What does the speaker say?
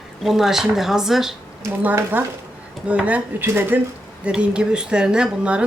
Bunlar şimdi hazır. Bunları da böyle ütüledim. Dediğim gibi üstlerine bunların.